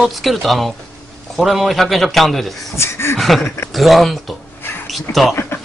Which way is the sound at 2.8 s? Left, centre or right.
Left.